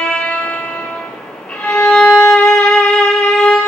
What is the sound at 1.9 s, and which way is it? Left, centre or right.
Violin, centre.